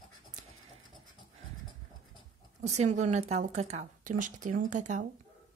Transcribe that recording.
O símbolo do Natal, o cacau. Temos que ter um cacau.